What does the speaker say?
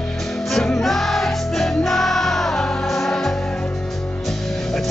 Tonight's the night.